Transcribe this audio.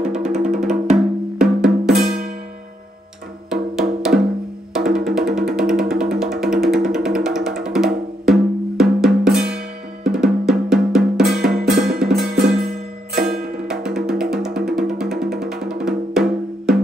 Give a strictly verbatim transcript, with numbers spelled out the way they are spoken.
(no speech)